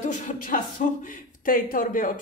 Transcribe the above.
Dużo czasu w tej torbie.